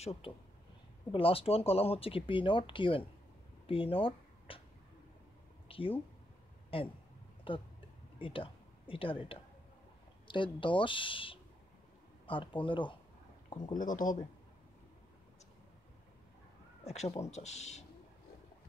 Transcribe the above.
70। এবার last one column হচ্ছে কি P not QN, P not QN, অর্থাৎ এটা, এটা আর এটা। তাই 10 আর 15 গুণ করলে কত হবে? 150।